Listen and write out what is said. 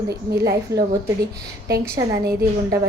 మీ లైఫ్లో ఒత్తిడి, టెన్షన్ అనేది ఉండవచ్చు.